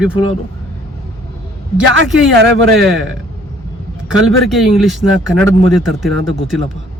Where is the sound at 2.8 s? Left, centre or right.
Centre.